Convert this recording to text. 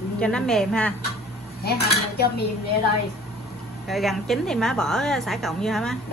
Cho nó mềm ha. Để hầm cho mềm vậy rồi. Rồi gần chín thì má bỏ sả cộng vô hả má?